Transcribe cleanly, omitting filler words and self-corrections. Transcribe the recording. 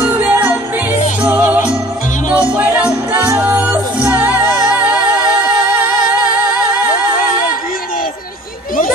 Hubieran visto, no fueran causa.